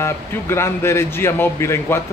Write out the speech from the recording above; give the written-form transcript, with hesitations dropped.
Più grande regia mobile in quattro.